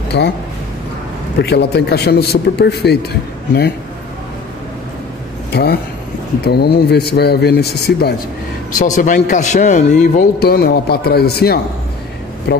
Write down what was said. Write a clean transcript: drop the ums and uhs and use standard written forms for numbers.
Tá? Porque ela tá encaixando super perfeita, né? Tá? Então vamos ver se vai haver necessidade. Só você vai encaixando e voltando ela para trás assim, ó. Pra